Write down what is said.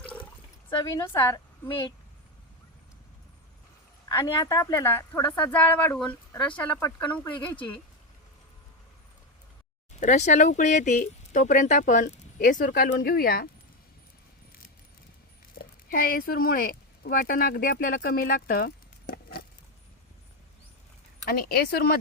चवीनुसार मीठ. आणि आता आपल्याला थोडासा जाळ वाढवून रश्श्याला पटकन उकळी घ्यायची. रश्श्याला उकळी येते तोपर्यंत आपण येसूर कालवून घेऊया. ह्या येसूरमुळे वाटण अगदी आपल्याला कमी लागतं आणि येसूरमध्ये.